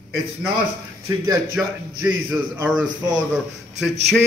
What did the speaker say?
It's not to get Jesus or his father to change.